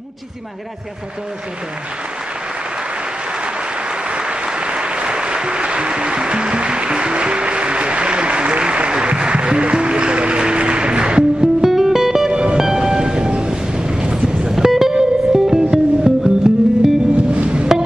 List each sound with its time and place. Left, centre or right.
4.2 s applause: right
4.6 s music: right
11.6 s music: centre
12.3 s music: right
12.7 s music: right
17.3 s music: right